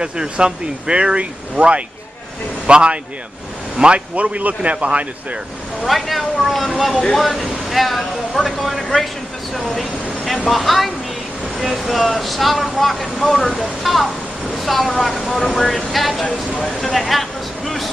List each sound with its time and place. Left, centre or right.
0.0 s speech: right
4.1 s speech: right
5.9 s a sound: centre
7.1 s speech: centre